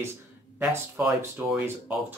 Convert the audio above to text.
Best 5 stories of